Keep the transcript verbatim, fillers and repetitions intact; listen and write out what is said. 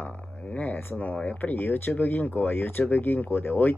ね、その、やっぱり YouTube 銀行は YouTube 銀行で置い